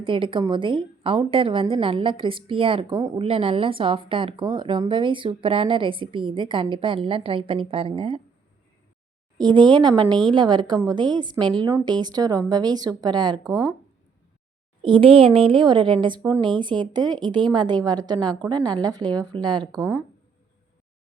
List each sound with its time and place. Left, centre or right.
0.0 s a woman's voice: right
9.4 s a woman's voice: centre
14.8 s a woman's voice: right